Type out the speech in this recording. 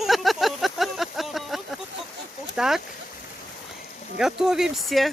Так, готовимся.